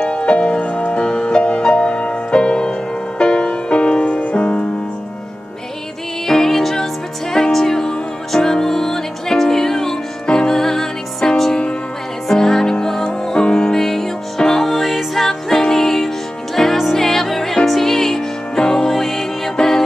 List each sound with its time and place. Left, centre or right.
0.0 s music: left
6.2 s music: centre
13.7 s music: centre
16.7 s music: centre